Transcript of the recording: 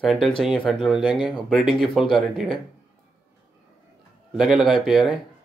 Fantail चाहिए fantail मिल जाएंगे, और ब्रीडिंग की फुल गारंटीड है, लगे लगाए पेयर हैं।